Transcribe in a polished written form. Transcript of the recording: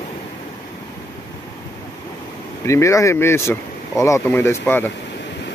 Primeiro arremesso. Olha lá o tamanho da espada.